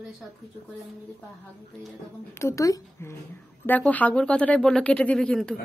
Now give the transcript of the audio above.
সবকিছু করে আমি যদি পা হাগু পেয়ে যায় তখন তুই দেখো হাগুর কথাটাই বললো, কেটে দিবি কিন্তু।